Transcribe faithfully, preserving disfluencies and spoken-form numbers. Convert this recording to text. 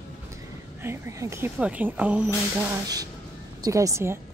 All right, we're gonna keep looking. Oh my gosh. Do you guys see it?